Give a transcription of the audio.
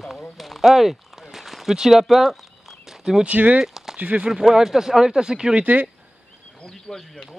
Allez, petit lapin, t'es motivé, tu fais feu le premier, enlève ta sécurité. Grandis-toi, Julien.